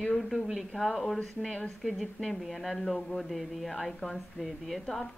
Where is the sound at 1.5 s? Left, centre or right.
Left.